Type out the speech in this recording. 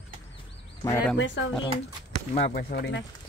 Pues, sobrino. Va, pues, sobrino.